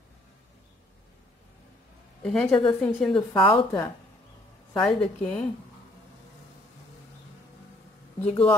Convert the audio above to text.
Gente, eu tô sentindo falta, sai daqui, de